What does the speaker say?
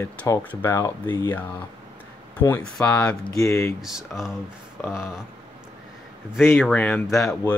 Talked about the 0.5 gigs of VRAM that